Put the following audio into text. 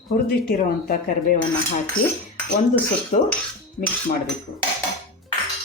ಹುರಿದಿಟ್ಟಿರುವಂಥ ಕರಿಬೇವನ್ನು ಹಾಕಿ ಒಂದು ಸುತ್ತು ಮಿಕ್ಸ್ ಮಾಡಬೇಕು.